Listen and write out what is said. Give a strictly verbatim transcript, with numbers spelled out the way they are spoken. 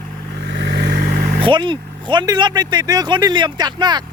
คนคนที่รถไม่ติดคือคนที่เหลี่ยมจัดมาก